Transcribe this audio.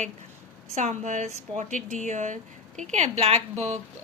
Sambar, spotted deer, ठीक है, black buck.